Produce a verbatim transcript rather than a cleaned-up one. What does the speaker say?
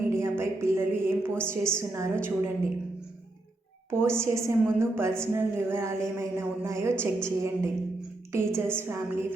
మీడియాపై పిల్లలు ఏం పోస్ట్ చేస్తున్నారో చూడండి. పోస్ట్ చేసే ముందు పర్సనల్ వివరాలేమైనా ఉన్నాయో చెక్ చేయండి. Teachers, family.